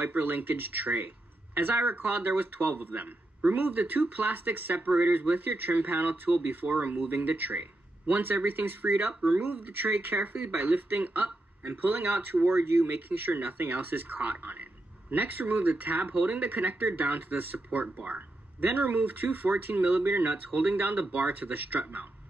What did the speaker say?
Wiper linkage tray. As I recall, there was 12 of them. Remove the two plastic separators with your trim panel tool before removing the tray. Once everything's freed up, remove the tray carefully by lifting up and pulling out toward you, making sure nothing else is caught on it. Next, remove the tab holding the connector down to the support bar. Then remove two 14mm nuts holding down the bar to the strut mount.